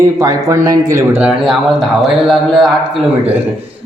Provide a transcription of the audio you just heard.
5.9 kilometre आणि आम्हाला धावायला लागलं 8 किलोमीटर.